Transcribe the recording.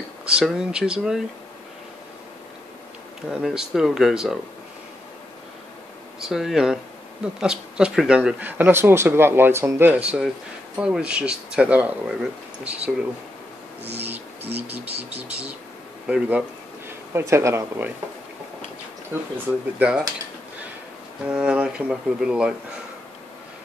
7 inches away, and it still goes out. So, you know, that's pretty damn good. And that's also with that light on there. So if I was just take that out of the way a bit, just a little zzz, zzz, zzz, zzz, zzz, play with that. If I take that out of the way, it's a little bit dark, and I come back with a bit of light.